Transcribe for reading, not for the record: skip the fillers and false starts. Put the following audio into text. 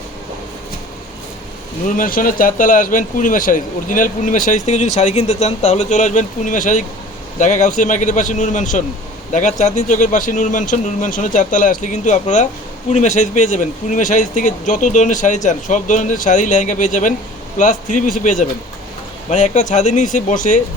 নূর ম্যানশনের চারতলা আসবেন পূর্ণিমা শাড়ি, অরিজিনাল পূর্ণিমা শাড়ি থেকে যদি শাড়ি কিনতে চান তাহলে চলে আসবেন পূর্ণিমা শাড়ি, ঢাকা গাউসিয়া মার্কেটের পাশে নূর ম্যানশন, ঢাকা চাঁদনি চকের পাশে নূর ম্যানশন। নূর ম্যানশনের চারতলায় আসলে কিন্তু আপনারা পূর্ণিমা শাড়ি পেয়ে যাবেন। পূর্ণিমা শাড়ি থেকে যত ধরনের শাড়ি চান সব ধরনের শাড়ি, লেহেঙ্গা পেয়ে যাবেন, প্লাস থ্রি পিসও পেয়ে যাবেন। মানে একটা ছাদের নিচে বসে।